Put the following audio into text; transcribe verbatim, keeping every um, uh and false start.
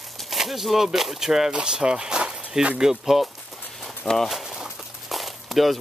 Just a little bit with Travis. Uh, he's a good pup. Uh, does